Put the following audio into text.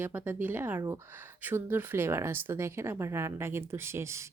পাতা দিলে আরও সুন্দর ফ্লেভার আসতো। দেখেন আমার রান্না কিন্তু শেষ।